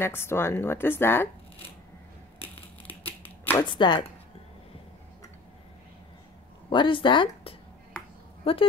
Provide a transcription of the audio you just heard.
Next one. What is that? What's that? What is that? What